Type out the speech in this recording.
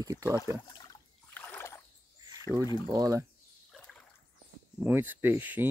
Que top, ó. Show de bola. Muitos peixinhos.